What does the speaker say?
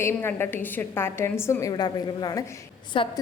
Same കണ്ട T shirt പാറ്റേൺസും ഇവിടെ available ആണ്.